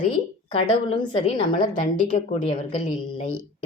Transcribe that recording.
கடவுளும் சரி நம்மளை தண்டிக்கக்கூடியவர்கள் இல்லை.